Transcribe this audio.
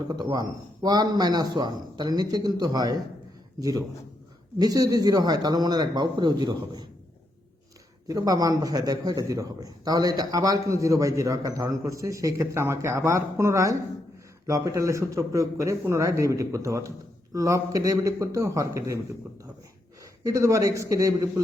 কত? One. One minus one, তাহলে নিচে কিন্তু হয় জিরো। নিচে যদি জিরো হয়, তাহলে মনে রাখবা উপরেও জিরো হবে। জিরো বা মান বসায় দেখো, এটা জিরো হবে। তাহলে এটা আবার কিন্তু 0 বাই 0 আকার ধারণ করছে। সেই ক্ষেত্রে আমাকে আবার পুনরায় লপিটালের সূত্র প্রয়োগ করে পুনরায় ডেরিভেটিভ করতে হবে, অর্থাৎ লবকে ডেরিভেটিভ করতে হবে, হরকে ডেরিভেটিভ করতে হবে। ই to the power এক্সকে ডেরিভেটিভ।